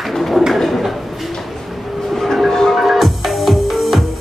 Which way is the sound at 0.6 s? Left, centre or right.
Centre.